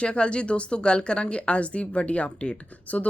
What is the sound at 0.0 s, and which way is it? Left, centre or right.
Speech, left.